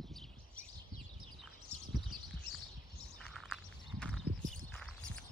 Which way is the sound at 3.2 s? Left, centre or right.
Centre.